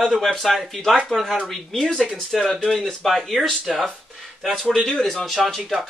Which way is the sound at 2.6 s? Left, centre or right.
Centre.